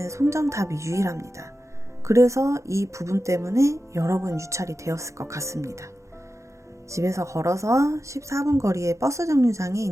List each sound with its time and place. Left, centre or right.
0.0 s speech: right
6.9 s speech: right